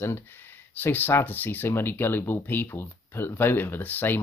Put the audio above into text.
And so sad to see so many gullible people voting for the same